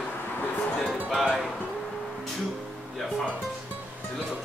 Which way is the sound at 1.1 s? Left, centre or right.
Centre.